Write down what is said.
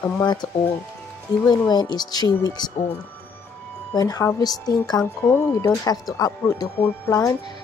A month old, even when it's 3 weeks old. When harvesting kangkong, you don't have to uproot the whole plant.